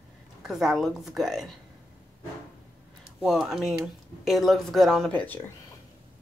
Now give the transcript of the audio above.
because that looks good. Well, I mean, it looks good on the picture.